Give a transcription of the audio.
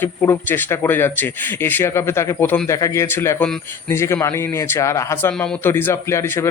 পুরো চেষ্টা করে যাচ্ছে। এশিয়া কাপে তাকে প্রথম দেখা গিয়েছিল, এখন নিজেকে মানিয়ে নিয়েছে। আর হাসান মাহমুদ তো রিজার্ভ প্লেয়ার হিসেবে।